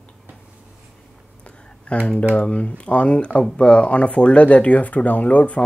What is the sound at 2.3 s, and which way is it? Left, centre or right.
Speech, left.